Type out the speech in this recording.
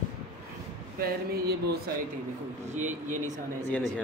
पैर में ये बहुत सारे थे, देखो ये निशान है, ये निशान।